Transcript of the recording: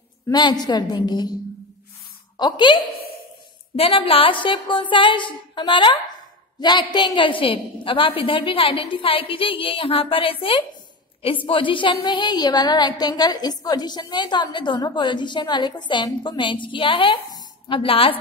Match कर देंगे। Okay, then अब लास्ट शेप कौन सा है हमारा? Rectangle shape. अब आप इधर भी आइडेंटिफाई कीजिए, ये यहाँ पर ऐसे इस पोजीशन में है, ये वाला रेक्टेंगल इस पोजीशन में है, तो हमने दोनों पोजीशन वाले को सेम को मैच किया है। अब लास्ट।